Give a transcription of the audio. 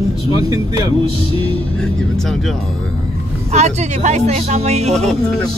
赶紧点。你们唱就好了。阿俊，你拍谁什么？我真的。